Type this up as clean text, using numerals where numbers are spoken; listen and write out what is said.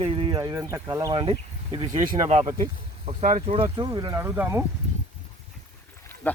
ఇదంతా కలవండి. ఇది చేసిన బాపతి ఒకసారి చూడొచ్చు. వీళ్ళని అడుగుదాము.